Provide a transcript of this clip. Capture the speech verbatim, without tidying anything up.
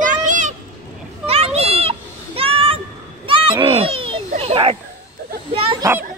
Doggy! Doggy! Dog! Doggy! Doggy!